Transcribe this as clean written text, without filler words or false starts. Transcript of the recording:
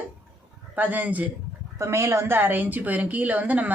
15. இப்போ மேலே வந்து அரை இன்ச்சு போயிடும். கீழே வந்து நம்ம